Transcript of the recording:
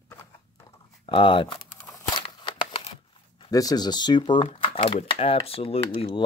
This is a super. I would absolutely